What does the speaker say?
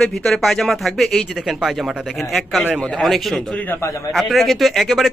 ভিতরে পায়জামা থাকবে। এই যে দেখেন পায়জামাটা দেখেন, এক কালারের মধ্যে অনেক সুন্দর। চুড়িদার পায়জামা। আপনারা কিন্তু একেবারে।